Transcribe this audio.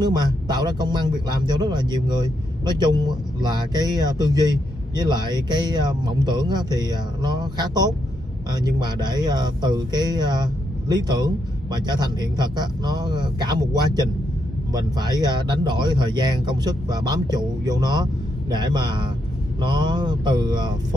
Nữa mà tạo ra công ăn việc làm cho rất là nhiều người. Nói chung là cái tư duy với lại cái mộng tưởng á, thì nó khá tốt, nhưng mà để từ cái lý tưởng mà trở thành hiện thực á, nó cả một quá trình, mình phải đánh đổi thời gian, công sức và bám trụ vô nó để mà nó từ.